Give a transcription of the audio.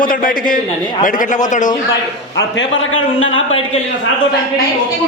పోతాడు బయటికి? బయటికి ఎట్లా పోతాడు? ఆ పేపర్ల కాడ ఉన్నానా, బయటికి వెళ్ళిన సార్ తోటి అంటే.